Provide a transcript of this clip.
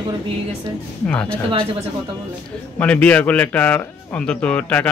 করে বিয়ে গেছে। আচ্ছা, বাজে বাজে কথা বলে। মানে বিয়ে করলে একটা অন্তত টাকা।